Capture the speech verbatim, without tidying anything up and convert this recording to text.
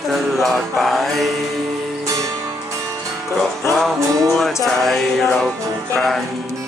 ตลอดไป ก็เพราะหัวใจเราผูกกัน